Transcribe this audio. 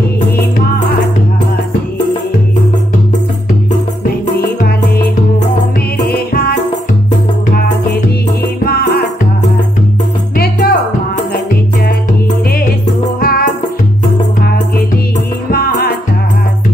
माता से। मेहंदी वाले हो मेरे हाथ सुहागली माता से। मैं तो मांगने चली रे सुहाग सुहागली माता से।